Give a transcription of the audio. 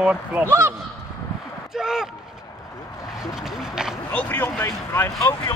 Klasse. Over die hond heen, Brian, over die hond.